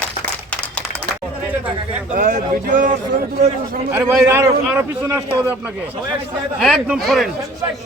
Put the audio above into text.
আরে ভাই, আরো পিছনে আসতে হবে আপনাকে, একদম সরেন।